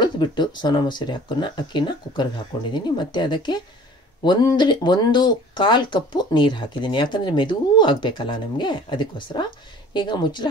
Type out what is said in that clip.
ಬಿಟ್ಟು ಸೋನಾ ಮಸೂರಿ ಅಕ್ಕಿನ ಕುಕ್ಕರ್ಗೆ ಹಾಕ್ಕೊಂಡಿದ್ದೀನಿ. ಮತ್ತು ಅದಕ್ಕೆ 1.25 ಕಪ್ಪು ನೀರು ಹಾಕಿದ್ದೀನಿ, ಯಾಕಂದರೆ ಮೆದುವು ಆಗಬೇಕಲ್ಲ ನಮಗೆ, ಅದಕ್ಕೋಸ್ಕರ. ಈಗ ಮುಚ್ಚಳ.